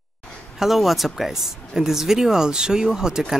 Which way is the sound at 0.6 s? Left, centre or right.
Centre.